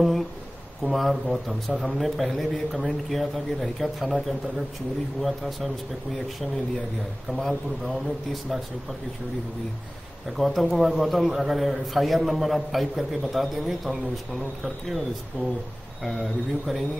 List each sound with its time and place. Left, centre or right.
0.0 s a sound: centre
0.8 s a man's voice: centre
1.7 s speech: centre
2.0 s a man's voice: centre
7.2 s a man's voice: centre
10.3 s a man's voice: centre